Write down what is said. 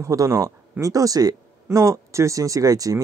ほどの水戸市の中心市街地、水